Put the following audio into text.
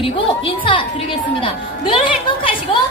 그리고 인사드리겠습니다. 늘 행복하시고.